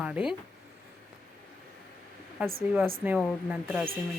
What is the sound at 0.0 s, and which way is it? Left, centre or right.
Speech, centre.